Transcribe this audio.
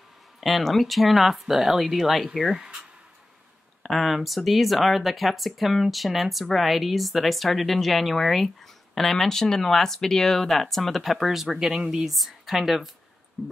And let me turn off the LED light here. So these are the Capsicum chinense varieties that I started in January. And I mentioned in the last video that some of the peppers were getting these kind of